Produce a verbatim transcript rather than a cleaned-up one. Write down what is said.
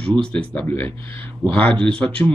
Ajusta S W R. O rádio ele só te